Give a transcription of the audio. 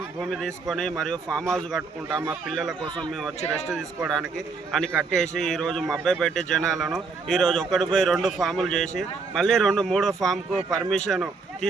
భూమి తీసుకొని మరియు ఫామ్ హౌస్ కట్టుకుంటాం మా పిల్లల కోసం మేము వచ్చి రెస్ట్ తీసుకోవడానికి అని కట్టేసి ఈరోజు మభ్యపెట్టి జనాలను ఈరోజు 1 పోయి 2 ఫాములు చేసి మళ్ళీ 2 మూడో ఫామ్కు పర్మిషన్.